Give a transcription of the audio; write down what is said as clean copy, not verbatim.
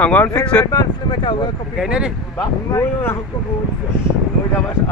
I'm going to fix it.